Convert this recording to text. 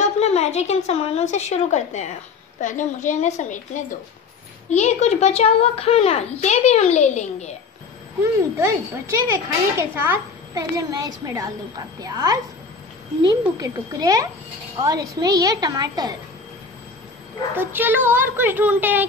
अपना मैजिक इन सामानों से शुरू करते हैं। पहले मुझे इन्हें समेटने दो। ये कुछ बचा हुआ खाना, ये भी हम ले लेंगे। तो इस बचे हुए खाने के साथ पहले मैं इसमें डाल दूंगा प्याज, नींबू के टुकड़े और इसमें ये टमाटर। तो चलो और कुछ ढूंढते हैं।